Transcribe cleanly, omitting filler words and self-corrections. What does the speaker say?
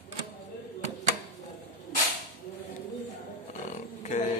Oke.